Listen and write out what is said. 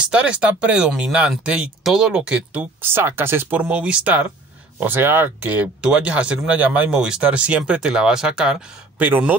Movistar está predominante y todo lo que tú sacas es por Movistar. O sea, que tú vayas a hacer una llamada y Movistar siempre te la va a sacar, pero no.